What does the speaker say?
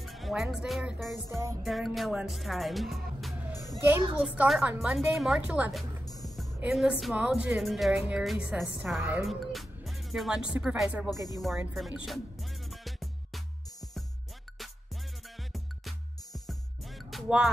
Wednesday or Thursday. During your lunchtime. Games will start on Monday, March 11th. In the small gym during your recess time. Your lunch supervisor will give you more information. Why?